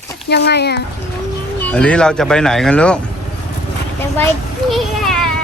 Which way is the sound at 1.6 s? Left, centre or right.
Centre.